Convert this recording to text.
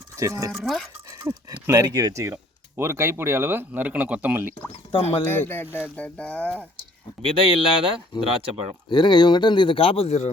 சரி, நறுக்கி வச்சுக்கிறோம். ஒரு கைப்பிடி அளவு நறுக்கின கொத்தமல்லி. கொத்தமல்லி. விதை இல்லாத திராட்சை பழம். இருங்க, இவங்ககிட்ட இருந்து இதை காப்பாற்றிடுறேன்.